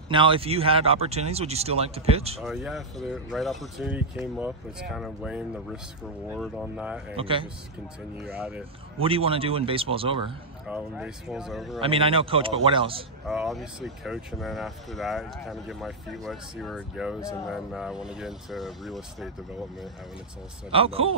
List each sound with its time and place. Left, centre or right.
0.1 s speech: right
2.4 s speech: centre
7.2 s speech: right
8.3 s speech: centre
9.0 s speech: right
10.7 s speech: centre
11.8 s speech: right
13.3 s speech: centre
20.7 s speech: right